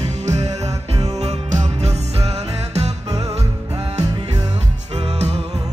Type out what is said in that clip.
Well, I knew about the sun and the moon, I'd be untrue.